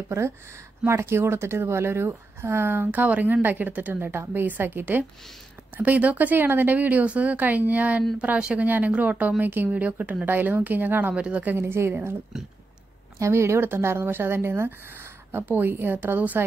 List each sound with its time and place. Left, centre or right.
0.1 s a woman's voice: right
3.9 s a woman's voice: right
9.4 s a woman's voice: right
9.7 s a woman's voice: right
11.1 s speech: centre
11.5 s a woman's voice: right
13.2 s a woman's voice: right